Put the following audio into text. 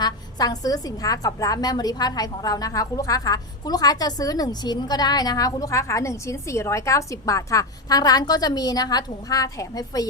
สั่งซื้อสินค้ากับร้านแม่มะลิผ้าไทยของเรานะคะ คุณลูกค้าคะคุณลูกค้าจะซื้อ 1 ชิ้นก็ได้นะคะ คุณลูกค้าคะ1ชิ้น 490 บาทค่ะ ทางร้านก็จะมีนะคะ ถุงผ้าแถมให้ฟรี